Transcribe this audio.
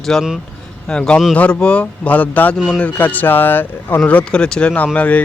একজন গন্ধর্ব ভরদ্বাজ মুনির কাছে অনুরোধ করেছিলেন, আমার এই